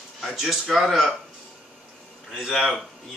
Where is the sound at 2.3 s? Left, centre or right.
Centre.